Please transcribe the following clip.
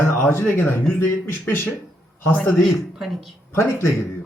Yani acile gelen %75'i hasta değil. Panik. Panikle geliyor.